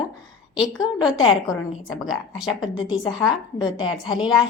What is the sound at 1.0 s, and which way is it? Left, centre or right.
A woman's voice, centre.